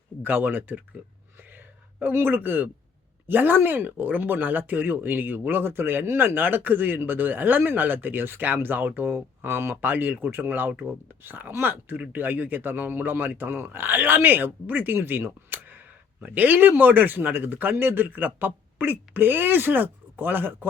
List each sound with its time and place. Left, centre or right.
0.2 s speech: right
1.4 s a sound: right
3.2 s speech: right